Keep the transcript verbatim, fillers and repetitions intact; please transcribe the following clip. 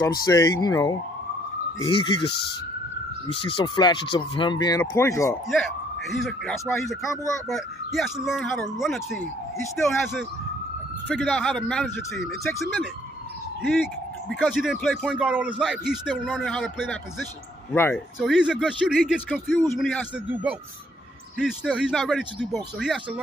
I'm saying, you know, he, he just, you see some flashes of him being a point guard. Yeah, he's a, that's why he's a combo guard, but he has to learn how to run a team. He still hasn't figured out how to manage a team. It takes a minute. He, because he didn't play point guard all his life, he's still learning how to play that position. Right. So he's a good shooter. He gets confused when he has to do both. He's still, he's not ready to do both. So he has to learn.